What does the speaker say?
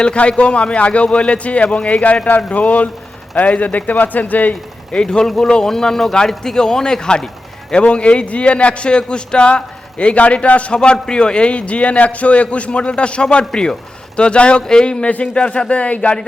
তেল খায় কম, আমি আগেও বলেছি। এবং এই গাড়িটার ঢোল এই যে দেখতে পাচ্ছেন যে এই ঢোলগুলো অন্যান্য গাড়ির থেকে অনেক হার্ডি। এবং এই জিএন 121টা, এই গাড়িটা সবার প্রিয়, এই জিএন 121 মডেলটা সবার প্রিয়। তো যাই হোক, এই মেশিনটার সাথে এই গাড়িটা।